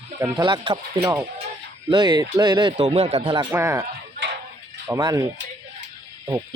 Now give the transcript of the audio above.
กันทะลักครับพี่น้อง เลยตัวเมืองกันทะลักมา ประมาณ 6